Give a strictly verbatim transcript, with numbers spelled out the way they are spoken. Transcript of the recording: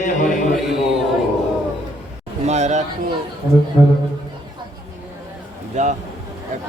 হরি হরি বল। মায়েরা একটু যা। একটু।